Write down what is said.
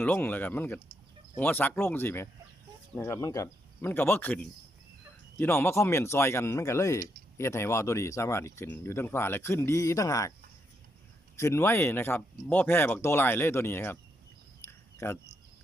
ลงแล้วก็มันก็ หัวสักลงสิแหม นะครับ มันก็บ่ขึ้น พี่น้องมาคอมเมนต์ซอยกันมันก็เลยเฮ็ดให้ว่าวตัวนี้สามารถที่ขึ้นอยู่เทิงฟ้าและขึ้นดีอีกต่างหาก ขึ้นไวนะครับบ่แพ้บักโตลายเลยตัวนี้นะครับ ก็